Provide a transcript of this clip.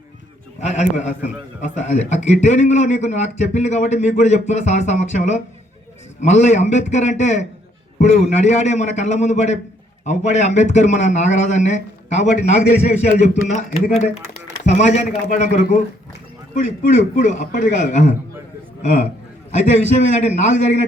అది వస్తాను, వస్తా. అదే ఈ ట్రైనింగ్లో నాకు చెప్పింది కాబట్టి మీకు కూడా చెప్తున్నా సార్ సమక్షంలో. మళ్ళీ అంబేద్కర్ అంటే ఇప్పుడు నడియాడే మన కళ్ళ ముందు పడే అవపడే అంబేద్కర్ మన నాగరాజన్నే కాబట్టి నాకు తెలిసిన విషయాలు చెప్తున్నా, ఎందుకంటే సమాజాన్ని కాపాడడం కొరకు. ఇప్పుడు ఇప్పుడు ఇప్పుడు అప్పటిది కాదు. అయితే విషయం ఏంటంటే నాకు జరిగిన.